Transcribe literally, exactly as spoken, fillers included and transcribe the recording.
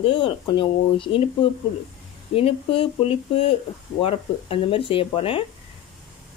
கொஞ்சம் இனிப்பு புளி இனிப்பு புளிப்பு உரப்பு அந்த மாதிரி செய்ய போகிறேன்.